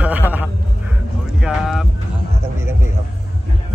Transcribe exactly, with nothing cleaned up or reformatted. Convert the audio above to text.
ขอบคุณครับ ทั้งปีทั้งปีครับ